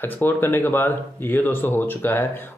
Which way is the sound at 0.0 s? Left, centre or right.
Left.